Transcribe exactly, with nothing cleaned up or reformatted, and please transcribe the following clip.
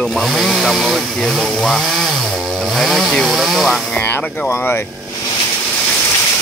Mở miệng xong ở bên kia lùa qua, mình thấy nó chiều đó các bạn, ngã đó các bạn ơi.